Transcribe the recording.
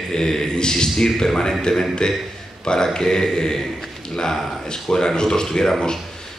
Insistir permanentemente para que la escuela, nosotros tuviéramos.